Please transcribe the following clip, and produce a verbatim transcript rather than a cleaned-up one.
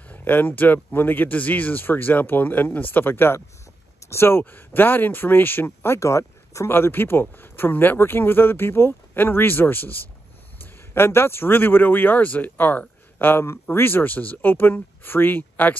And uh, when they get diseases, for example, and, and, and stuff like that. So that information I got from other people, from networking with other people and resources. And that's really what O E Rs are. Um, resources, open, free access.